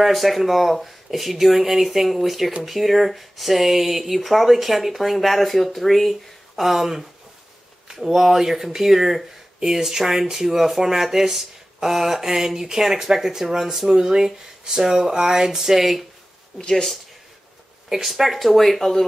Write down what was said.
Second of all, if you're doing anything with your computer, say you probably can't be playing Battlefield 3 while your computer is trying to format this, and you can't expect it to run smoothly. So I'd say just expect to wait a little.